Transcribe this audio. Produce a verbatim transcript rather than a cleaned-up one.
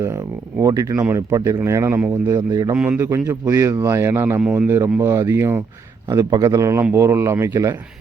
ஓட்டிகிட்டு நம்ம நிப்பாட்டியிருக்கணும். ஏன்னா நமக்கு வந்து அந்த இடம் வந்து கொஞ்சம் புதியது தான். ஏன்னா நம்ம வந்து ரொம்ப அதிகம் அது பக்கத்துலலாம் போர்வெல் அமைக்கலை.